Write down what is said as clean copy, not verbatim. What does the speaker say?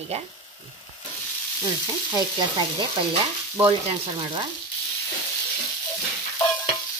ಈಗ ನೋಡಿ friends, high class ಆಗಿದೆ ಪಲ್ಯ. ಬೌಲ್ ಟ್ರಾನ್ಸ್ಫರ್ ಮಾಡುವ.